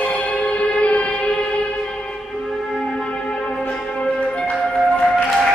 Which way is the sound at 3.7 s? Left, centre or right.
Centre.